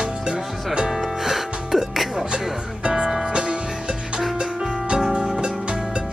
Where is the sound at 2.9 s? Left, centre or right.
Centre.